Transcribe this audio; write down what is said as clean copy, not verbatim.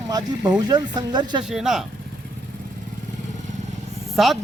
माझी बहुजन संघर्ष सेना 7.